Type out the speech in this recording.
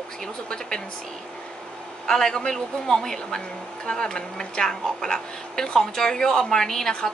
สีรู้สึกก็จะเป็นสี อะไรก็ไม่รู้เพิ่งมองไม่เห็นแล้วมันเขาเรียกอะไรมันจางออกไปแล้ว เป็นของ Giorgio Armani นะคะ